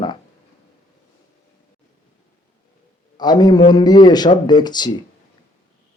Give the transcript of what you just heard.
আমি মন দিয়ে এসব দেখছি।